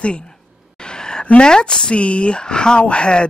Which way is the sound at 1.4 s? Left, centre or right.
Left.